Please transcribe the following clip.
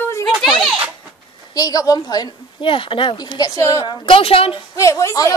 We did it! Yeah, you got 1 point. Yeah, I know. You can get 2 in a round. Go, Sean. Wait, what is it?